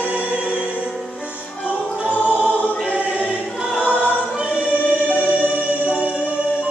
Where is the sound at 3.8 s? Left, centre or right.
Left.